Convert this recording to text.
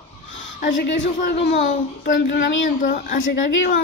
Así que eso fue como por entrenamiento. Así que aquí vamos.